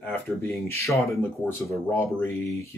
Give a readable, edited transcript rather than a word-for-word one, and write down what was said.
After being shot in the course of a robbery, he